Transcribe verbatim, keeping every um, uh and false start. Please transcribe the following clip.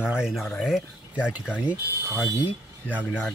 येणार आहे, त्या ठिकाणी आगी लागणार.